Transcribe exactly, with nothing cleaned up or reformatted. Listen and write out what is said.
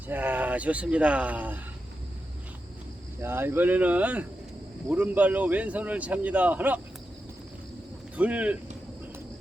자, 좋습니다. 자, 이번에는 오른발로 왼손을 찹니다. 하나, 둘,